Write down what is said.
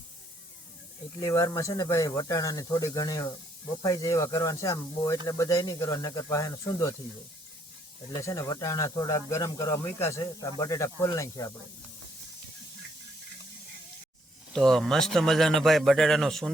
એટલી વારમાં છે ને ભાઈ વટાણાને થોડી ઘણી બફાઈ જાય એવા કરવાના છે. આમ બહુ એટલે બધા નહીં કરવાના, નકર પાસે એનો સૂંદો થઈ જાય. એટલે છે ને વટાણા થોડાક ગરમ કરવા મૂક્યા છે, તો આ બટેટા ફોલ નાખ્યા આપણે. તો મસ્ત મજાનો ભાઈ બટાટાનો.